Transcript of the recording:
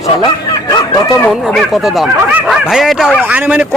ইনশাল্লাহ কত মন এবং কত দাম। ভাইয়া, এটা আনুমানিক?